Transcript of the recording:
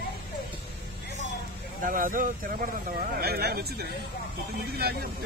దాని అదో తిరగబడదంటావా? వచ్చింది, కొద్దిగా ముందుకు లాగి.